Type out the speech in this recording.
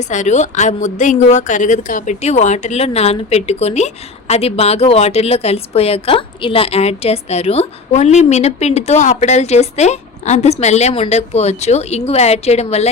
చేస్తారు. ఆ ముద్ద ఇంగువ కరగదు కాబట్టి వాటర్లో నానపెట్టుకొని అది బాగా వాటర్లో కలిసిపోయాక ఇలా యాడ్ చేస్తారు. ఓన్లీ మినప్పిండితో అప్పడాలు చేస్తే అంత స్మెల్ ఏమి ఉండకపోవచ్చు. ఇంగువ యాడ్ చేయడం వల్ల.